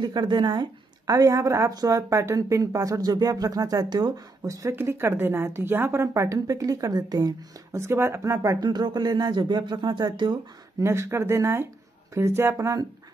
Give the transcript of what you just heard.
Click कर देना है। अब यहाँ पर आप swipe pattern, pin, password जो भी आप रखना चाहते हो उस पर क्लिक कर देना है। तो यहाँ पर हम पैटर्न पे क्लिक कर देते हैं। उसके बाद अपना पैटर्न ड्रॉ कर लेना है जो भी आप रखना चाहते हो। नेक्स्ट कर देना है। फिर से अपना।